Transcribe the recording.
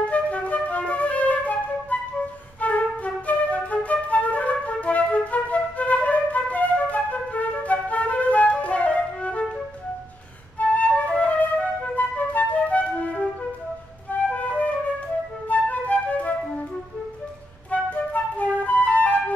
(no speech)